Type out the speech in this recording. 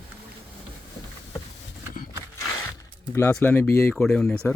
గ్లాసులన్నీ BI కోడే ఉన్నాయి sir.